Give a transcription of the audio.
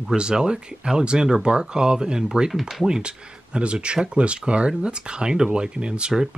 Grzelcyk, Alexander Barkov, and Brayden Point. That is a checklist card, and that's kind of like an insert,